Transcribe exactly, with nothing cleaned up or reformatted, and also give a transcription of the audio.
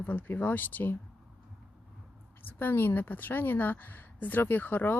Wątpliwości, zupełnie inne patrzenie na zdrowie, choroby.